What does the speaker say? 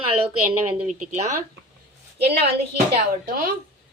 அளவுக்கு எண்ணெய் வந்து விட்டுக்கலாம். எண்ணெய் வந்து ஹீட் ஆகட்டும்.